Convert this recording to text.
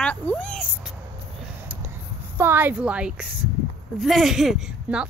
At least 5 likes. Then, not.